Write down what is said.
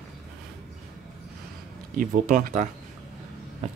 E vou plantar.